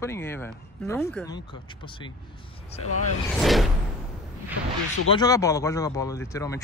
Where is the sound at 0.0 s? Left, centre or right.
Centre.